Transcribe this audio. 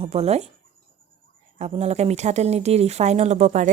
হ'বলৈ। আপোনালোকে মিঠাতেল নিদি ৰিফাইনো ল'ব পাৰে।